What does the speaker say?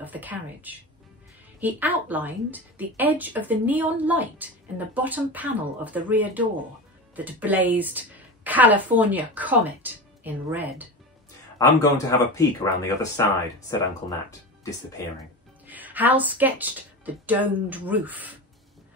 Of the carriage. He outlined the edge of the neon light in the bottom panel of the rear door that blazed California Comet in red. I'm going to have a peek around the other side, said Uncle Nat, disappearing. Hal sketched the domed roof.